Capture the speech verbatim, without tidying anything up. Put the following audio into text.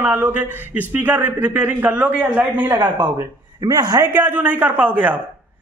बना लोगे, speaker repairing कर लोगे या लाइट नहीं लगा पाओगे? में है क्या जो नहीं कर पाओगे आप?